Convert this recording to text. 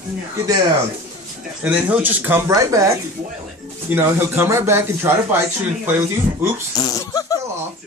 Get down. And then he'll just come right back. You know, he'll come right back and try to bite you and play with you. Oops. Fell off.